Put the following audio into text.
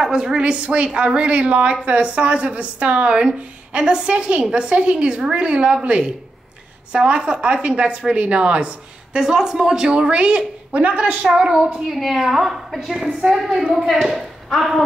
That was really sweet. I really like the size of the stone and the setting. The setting is really lovely. So I think that's really nice. There's lots more jewellery. We're not going to show it all to you now, but you can certainly look at up.